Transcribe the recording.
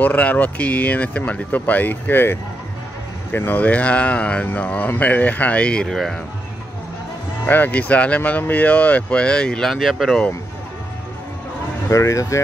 Raro aquí en este maldito país que no me deja ir, ¿verdad? Bueno, quizás le mando un video después de Islandia, pero ahorita estoy.